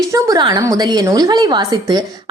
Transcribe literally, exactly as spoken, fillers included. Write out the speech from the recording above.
விஷ்ணு புராணம் முதலிய நூல்களை வாசித்து.